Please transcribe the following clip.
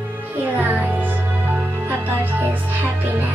He lies about his happiness.